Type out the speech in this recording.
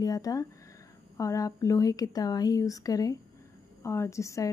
लिया था। और आप लोहे के तवा ही यूज़ करें और जिस साइड।